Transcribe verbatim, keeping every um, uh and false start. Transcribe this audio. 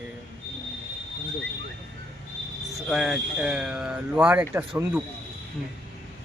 লোহার একটা সন্দুক। হুম।